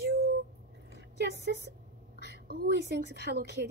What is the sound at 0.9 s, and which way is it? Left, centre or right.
A woman's voice, right.